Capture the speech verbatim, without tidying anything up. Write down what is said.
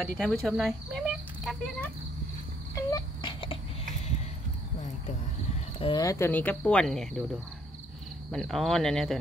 วัสดีท่านผู้ชมหน่อยแม่แม่กลับไปแล้ว อันนั้น มาตัว เออตัวนี้ก็ป้วนเนี่ยดูดู มันอ้อนนะเนี่ยตัว